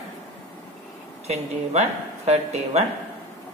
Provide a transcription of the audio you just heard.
21, 31.